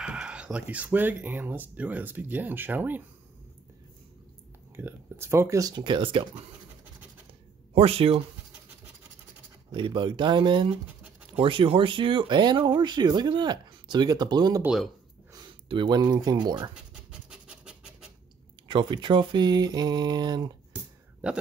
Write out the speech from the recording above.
Lucky swig, and let's do it. Let's begin, shall we? It's focused. Okay, let's go. Horseshoe. Ladybug diamond. Horseshoe, horseshoe, and a horseshoe. Look at that. So we got the blue and the blue. Do we win anything more? Trophy, trophy, and nothing.